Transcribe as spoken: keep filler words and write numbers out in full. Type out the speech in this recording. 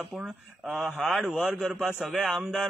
पूण hard work करपाक सगळे आमदार.